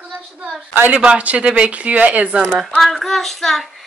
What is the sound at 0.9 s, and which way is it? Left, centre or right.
Speech, right.